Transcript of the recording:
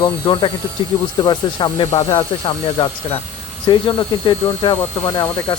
এবং ড্রোনটা কিন্তু ঠিকই বুঝতে পারছে সামনে বাধা আছে, সামনে যাচ্ছে না। সেই জন্য কিন্তু এই ড্রোনটা বর্তমানে আমাদের কাছ।